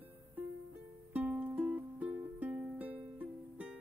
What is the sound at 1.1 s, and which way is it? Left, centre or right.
Music, right.